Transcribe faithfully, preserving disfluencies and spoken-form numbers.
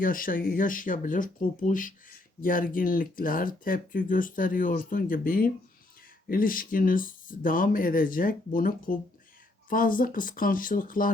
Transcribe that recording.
Yaşay yaşayabilir. Kopuş, gerginlikler, tepki gösteriyorsun gibi ilişkiniz devam edecek. Bunu fazla kıskançlıklar.